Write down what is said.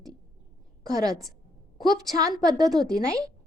खरंच खूप छान पद्धत होती, नाही?